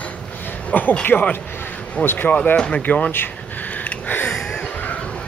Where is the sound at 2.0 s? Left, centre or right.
Left.